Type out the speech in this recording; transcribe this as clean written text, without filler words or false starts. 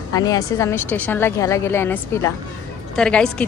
आणि असेच आम्ही स्टेशनला घ्यायला गेलो NSPला. तर गाईस.